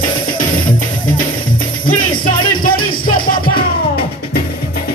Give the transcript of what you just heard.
Cristalito listo, papá.